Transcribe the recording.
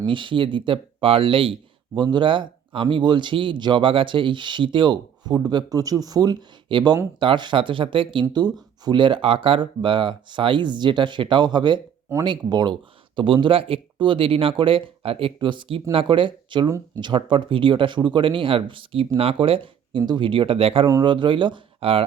মিশিয়ে দিতে পারলেই বন্ধুরা, আমি বলছি জবা গাছে এই শীতেও ফুটবে প্রচুর ফুল এবং তার সাথে সাথে কিন্তু ফুলের আকার বা সাইজ যেটা সেটাও হবে অনেক বড়। তো বন্ধুরা, একটুও দেরি না করে আর একটুও স্কিপ না করে চলুন ঝটপট ভিডিওটা শুরু করে নিই। আর স্কিপ না করে কিন্তু ভিডিওটা দেখার অনুরোধ রইল। আর